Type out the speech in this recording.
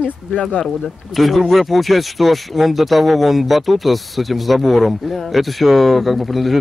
Место для огорода. То есть, грубо говоря, получается, что вон до того вон батута с этим забором, Да. это все как бы принадлежит.